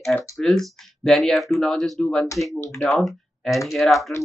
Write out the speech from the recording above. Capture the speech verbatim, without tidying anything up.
Apples. Then you have to now just do one thing, move down, and here after